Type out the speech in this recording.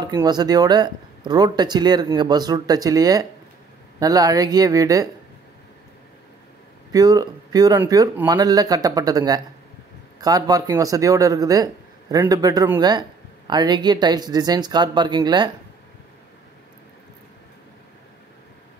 Parking வசதியோட road டச்சிலே இருக்குங்க. Bus route டச்சிலேயே நல்ல அழகிய வீடு. Pure and pure மணலில் கட்டப்பட்டதுங்க. கார் பார்க்கிங் வசதியோடு இருக்குது. 2 பெட்ரூம்ங்க. அழகிய tiles designs car பார்க்கிங்கில்.